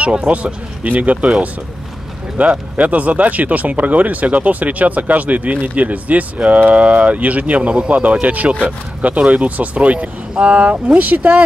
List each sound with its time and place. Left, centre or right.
0.3 s speech: right
2.4 s speech: right
11.0 s speech: right